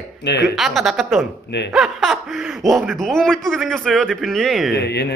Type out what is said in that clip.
네. 그 아까 낚았던. 네. 와, 근데 너무 이쁘게 생겼어요, 대표님. 네, 얘는.